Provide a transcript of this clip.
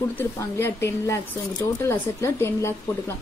கொடுத்துருப்பாங்க இல்லையா, 10 லேக்ஸ். உங்க டோட்டல் அசெட்ல 10 லேக் போட்டுக்கலாம்.